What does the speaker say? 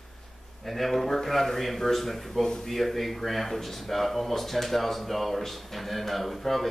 And then we're working on the reimbursement for both the VFA grant, which is about almost $10,000, and then we probably